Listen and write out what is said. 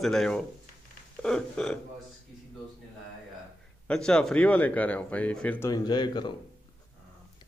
से लाए हो? बस किसी दोस्त ने लाया यार। अच्छा, फ्री वाले कर रहे हो भाई, फिर तो एंजॉय करो। हाँ।